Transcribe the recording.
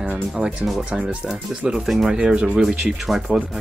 And I like to know what time it is there. This little thing right here is a really cheap tripod. I